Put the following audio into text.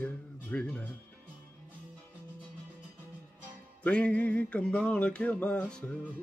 Every night. Think I'm gonna kill myself.